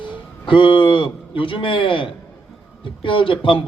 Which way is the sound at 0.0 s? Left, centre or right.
Left.